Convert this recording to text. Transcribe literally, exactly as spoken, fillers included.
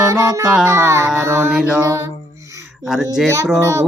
তার নীল। আর যে প্রভু।